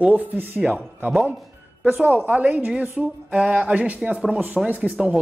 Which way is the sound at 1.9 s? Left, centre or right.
Right.